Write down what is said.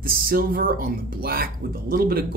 The silver on the black with a little bit of